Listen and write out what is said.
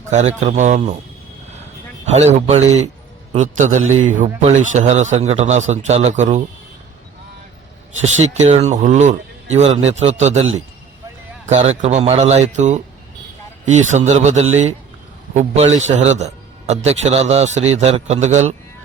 ಕಾರ್ಯಕ್ರಮವನ್ನು ಹಳೆ ಹುಬ್ಬಳ್ಳಿ ವೃತ್ತದಲ್ಲಿ ಹುಬ್ಬಳ್ಳಿ ಶಹರ ಸಂಘಟನಾ ಸಂಚಾಲಕರು ಶಶಿಕಿರಣ್ ಹುಲ್ಲೂರ್ ಇವರ ನೇತೃತ್ವದಲ್ಲಿ ಕಾರ್ಯಕ್ರಮ ಮಾಡಲಾಯಿತು. ಈ ಸಂದರ್ಭದಲ್ಲಿ ಹುಬ್ಬಳ್ಳಿ ಶಹರದ ಅಧ್ಯಕ್ಷರಾದ ಶ್ರೀಧರ್ ಕಂದಗಲ್.